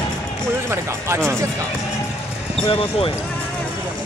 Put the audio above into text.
もう4時までか。あ、11月か。小山公園。